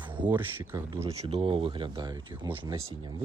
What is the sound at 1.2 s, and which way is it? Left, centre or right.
Speech, right.